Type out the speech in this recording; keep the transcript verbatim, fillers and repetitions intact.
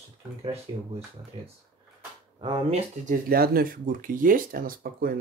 Все-таки некрасиво будет смотреться. Место здесь для одной фигурки есть, она спокойно.